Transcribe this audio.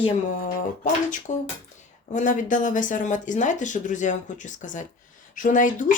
Даємо паличку, вона віддала весь аромат. І знаєте, що, друзі, я вам хочу сказати? Що найдужче